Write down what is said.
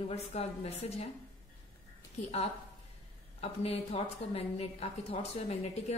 Universe का message है कि आप अपने थॉट्स को मैग्नेट, आपके थॉट्स जो है मैग्नेटिक है।